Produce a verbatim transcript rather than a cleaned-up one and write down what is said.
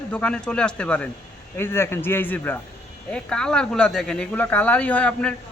দোকানে চলে আসতে পারেন। এই যে দেখেন জিআই জিব্রা, এই কালারগুলা দেখেন, এগুলো কালারই হয় আপনার।